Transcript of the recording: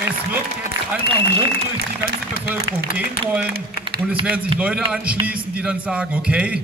Es wird jetzt einfach ein Ruck durch die ganze Bevölkerung gehen wollen und es werden sich Leute anschließen, die dann sagen, okay.